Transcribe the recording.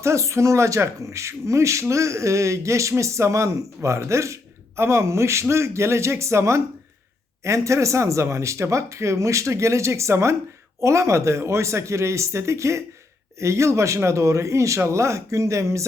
Sunulacakmış. Mışlı geçmiş zaman vardır. Ama mışlı gelecek zaman enteresan zaman işte bak, mışlı gelecek zaman olamadı. Oysa ki reis dedi ki yılbaşına doğru inşallah gündemimize.